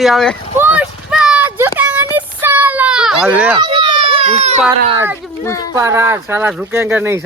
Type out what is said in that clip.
આવે. પુષ્પા ઝુકેગા નહીં સાલા. હાલે પુષ્પારાજ, પુષ્પારાજ સાલા ઝુકેંગે નહીં.